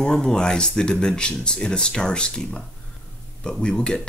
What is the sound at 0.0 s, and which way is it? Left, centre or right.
Speech, centre.